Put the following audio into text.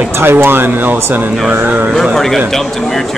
Taiwan all of a sudden, or Murder Party got dumped in weird.